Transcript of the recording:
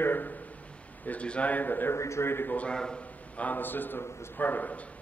Here is designed that every trade that goes on the system is part of it.